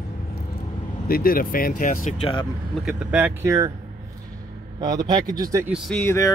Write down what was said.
They did a fantastic job. Look at the back here. The packages that you see there